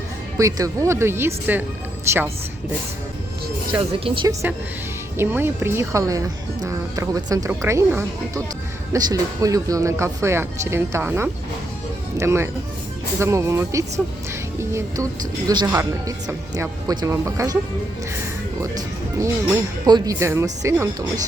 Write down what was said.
Пити воду, їсти час десь. Час закінчився, і ми приїхали в торговий центр "Україна". І тут наше улюблене кафе "Челентано", де ми замовимо піцу. І тут дуже гарна піца, я потім вам покажу. От. І ми пообідаємо з сином, тому що.